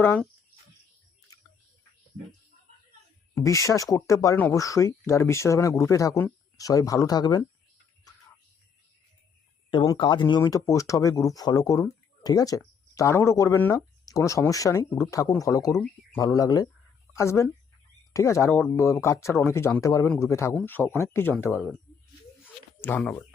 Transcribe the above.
সুতরাং বিশ্বাস করতে পারেন অবশ্যই, যারা বিশ্বাস মানে গ্রুপে থাকুন, সবাই ভালো থাকবেন এবং কাজ নিয়মিত পোস্ট হবে, গ্রুপ ফলো করুন, ঠিক আছে? তাড়াহুড়ো করবেন না, কোনো সমস্যা নেই, গ্রুপ থাকুন, ফলো করুন, ভালো লাগলে আসবেন, ঠিক আছে? আরও কাজ ছাড়া অনেক কিছু জানতে পারবেন, গ্রুপে থাকুন, সব অনেক কিছু জানতে পারবেন। ধন্যবাদ।